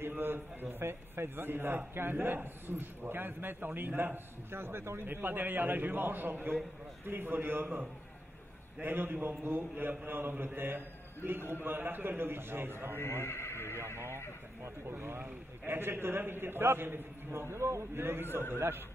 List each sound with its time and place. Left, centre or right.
0.0 s a man's voice: right
8.8 s a man's voice: right
13.0 s neigh: left
14.6 s a man's voice: right